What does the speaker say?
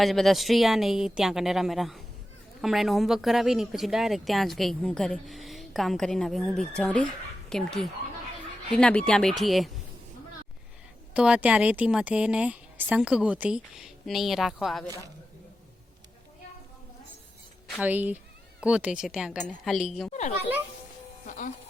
આજે બધા શ્રેયા ને એ ત્યાં કને રમેરા. હમણાં એનું હોમવર્ક કરાવી ને પછી ડાયરેક્ટ ત્યાં જ ગઈ. હું ઘરે કામ કરીને આવી, હું બી જાઉં રહી, કેમ કે રીના બી ત્યાં બેઠી એ. તો આ ત્યાં રેતીમાંથી એને શંખ ગોતી ને અહીંયા રાખવા આવેલા. હવે એ ગોતે છે ત્યાં કને, હાલી ગયું.